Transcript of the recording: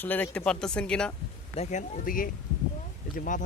আসলে দেখতে পারতেছেন কিনা দেখেন ওদিকে এই যে মাথা।